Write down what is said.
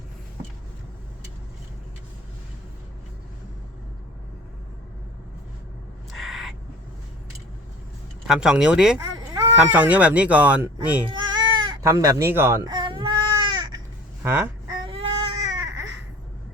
ทำสองนิ้วดิ ทำสองนิ้วแบบนี้ก่อน นี่ ทำแบบนี้ก่อน ฮะ